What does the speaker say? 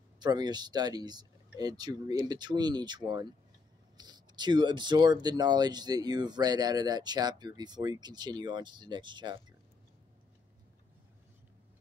from your studies and to in between each one to absorb the knowledge that you've read out of that chapter before you continue on to the next chapter.